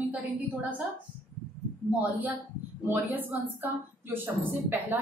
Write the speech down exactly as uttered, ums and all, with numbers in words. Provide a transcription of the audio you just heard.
करेंगे थोड़ा सा। मौर्य मौर्य वंश का जो सबसे पहला।